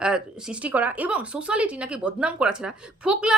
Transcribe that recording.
সৃষ্টি করা এবং সোশ্যালি টিনাকে বদনাম করা ছাড়া ফোকলা।